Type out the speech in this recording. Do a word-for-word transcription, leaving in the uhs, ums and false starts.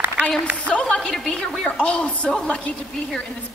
I am so lucky to be here. We are all so lucky to be here in this.